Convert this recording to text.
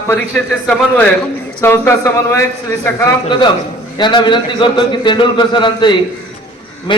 परीक्षेचे समन्वयक, संस्था समन्वयक श्री सखाराम कदम यांना विनंती करतो की तेंडुलकर सरांचंही.